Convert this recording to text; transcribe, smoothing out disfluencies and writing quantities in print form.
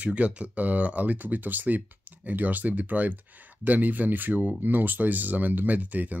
If you get a little bit of sleep and you are sleep deprived, then even if you know Stoicism and meditate and